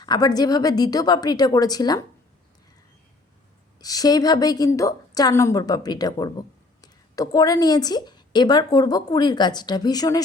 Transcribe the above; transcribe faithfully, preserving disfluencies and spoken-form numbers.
আবার যেভাবে দ্বিতীয় পাপড়িটা করেছিলাম সেইভাবেই কিন্তু চার নম্বর পাপড়িটা করব। তো করে নিয়েছি। এবার করব কুড়ির কাজটা। ভীষণই।